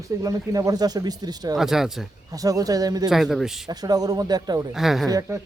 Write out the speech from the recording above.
এগুলো আমি কিনা পড়ে 420-30 টাকা। আচ্ছা আচ্ছা। হাসা করে চাহিদা এমনিতে চাহিদা বেশি। 100 টাকা করে মধ্যে একটা ওঠে। হ্যাঁ। সেই একটা।